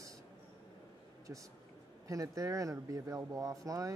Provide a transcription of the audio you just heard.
Just pin it there and it'll be available offline.